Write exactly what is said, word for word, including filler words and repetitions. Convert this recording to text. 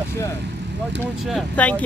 Share. Like, comment, share. Thank you.